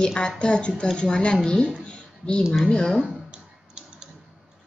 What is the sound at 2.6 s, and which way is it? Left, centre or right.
Speech, centre.